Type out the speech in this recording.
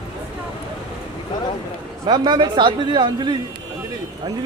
Ma'am ma'am एक साथ में दीजिए। अंजलि अंजलि अंजलि।